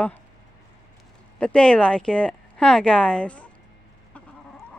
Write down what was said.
But they like it. Huh, guys?